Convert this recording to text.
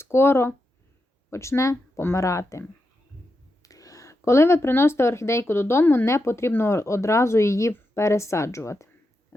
Скоро почне помирати. Коли ви приносите орхідейку додому, не потрібно одразу її пересаджувати.